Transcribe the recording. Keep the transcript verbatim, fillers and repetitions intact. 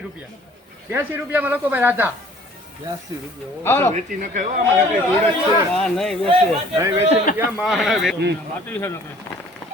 રૂપિયા, બ્યાસી રૂપિયામાં લખો ભાઈ રાધા. હાલો. વેચી નખાય હો, આમાં નકરી ધૂળ જ છે. હા, નહીં વેચે. નહીં વેચી ક્યાં માણસ.